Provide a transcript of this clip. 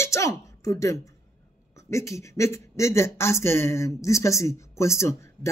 To them. Make they ask this person question.